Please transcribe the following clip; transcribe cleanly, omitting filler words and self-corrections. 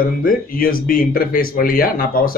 இருந்து USB interface வழியா நான் பவர்